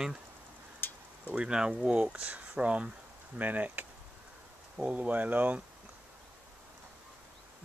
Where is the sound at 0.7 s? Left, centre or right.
Left.